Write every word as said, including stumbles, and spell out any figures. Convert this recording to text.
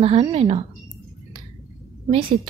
සඳහන් වෙනවා. මේ.